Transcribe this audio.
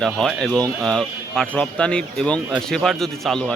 হয় এবং পাট রপ্তানি এবং সেপার যদি চালু হয়।